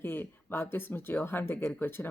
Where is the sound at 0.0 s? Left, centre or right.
Left.